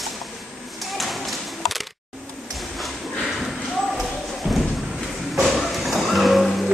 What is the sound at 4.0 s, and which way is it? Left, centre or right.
Clip-clop, centre.